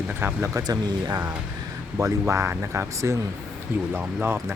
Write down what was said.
นะครับ แล้วก็จะมี บริวารนะครับ ซึ่งอยู่ล้อมรอบนะ